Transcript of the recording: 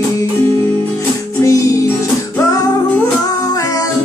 Please, oh, oh,